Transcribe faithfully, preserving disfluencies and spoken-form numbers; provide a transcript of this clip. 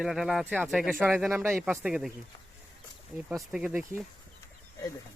ঢেলা ঢালা আছে। আচ্ছা, একে সরাই দেন, আমরা এই পাশ থেকে দেখি, এই পাশ থেকে দেখি। এই দেখেন।